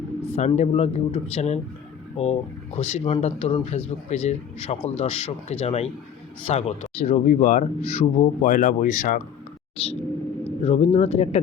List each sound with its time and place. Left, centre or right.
0.3 s speech: left